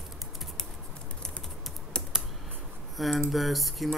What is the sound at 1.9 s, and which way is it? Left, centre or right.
Typing, centre.